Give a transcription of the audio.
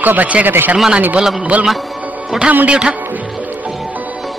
को बच्चे कहते शर्मा नानी, बोल बोल माँ, उठा मुंडी उठा।